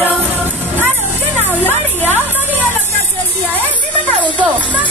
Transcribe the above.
¿Aló? ¿Quién habla? María. María, la clase del día es y me preguntó.